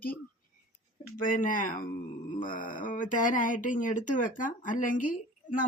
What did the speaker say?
പിന്നെ തേനായിട്ട് ഇങ്ങെടുത്ത് വെക്കാം. അല്ലെങ്കിൽ.